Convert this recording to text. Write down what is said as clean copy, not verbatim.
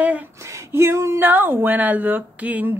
You know when I look in